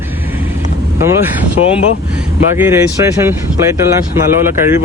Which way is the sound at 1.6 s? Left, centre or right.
Left.